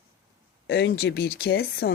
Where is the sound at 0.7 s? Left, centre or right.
Left.